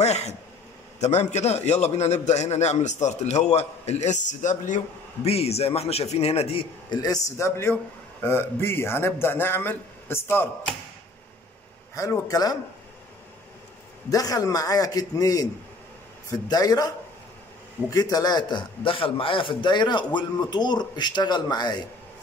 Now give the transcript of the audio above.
1. تمام كده. يلا بينا نبدا هنا نعمل start اللي هو ال SWB، زي ما إحنا شايفين هنا دي ال SWB. هنبدا نعمل start. حلو الكلام. دخل معايا K 2 في الدايرة و K 3 دخل معايا في الدايرة، والموتور اشتغل معايا.